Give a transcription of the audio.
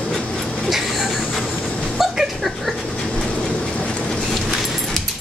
Look at her.